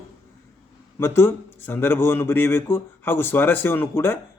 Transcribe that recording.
ಮತ್ತು ಸಂದರ್ಭವನ್ನು ಬರೆಯಬೇಕು ಹಾಗೂ ಸ್ವಾರಸ್ಯವನ್ನು ಕೂಡ.